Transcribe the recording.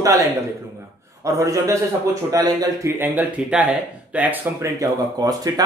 वाला एंगल देख लूंगा। और हॉरिजॉन्टल से सपोज छोटा एंगल थीटा है तो एक्स कंपोनेंट क्या होगा, कॉस थीटा।